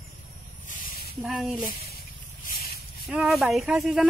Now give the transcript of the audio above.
ভাঙিলে। আৰু বাৰিষা চিজনত।